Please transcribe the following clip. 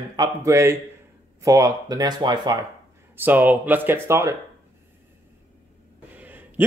Upgrade for the Nest Wifi. So let's get started. You